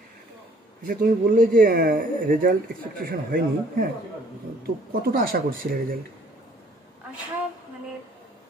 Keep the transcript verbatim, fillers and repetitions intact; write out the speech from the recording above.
আচ্ছা, তুমি বললে যে রেজাল্ট এক্সপেকটেশন হয়নি, হ্যাঁ, তো কতটা আশা করছিলে রেজাল্ট? আশা মানে।